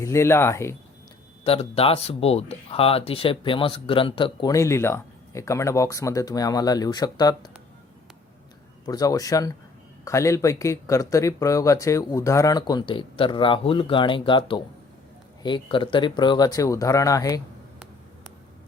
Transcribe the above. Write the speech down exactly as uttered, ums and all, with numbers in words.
लिहिलेला आहे. तर दासबोध हा अतिशय फेमस ग्रंथ कोणी लिहिला हे कमेंट बॉक्समध्ये तुम्ही आम्हाला लिहू शकतात. पुढचा क्वेश्चन, खालीलपैकी कर्तरी प्रयोगाचे उदाहरण कोणते? तर राहुल गाणे गातो हे कर्तरी प्रयोगाचे उदाहरण आहे.